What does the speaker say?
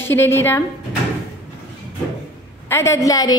Təşkil eləyirəm. Ədədləri.